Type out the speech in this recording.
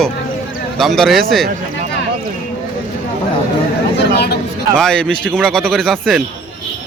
দাম দর হয়েছে? ভাই, মিষ্টি কুমড়া কত করে চাচ্ছেন?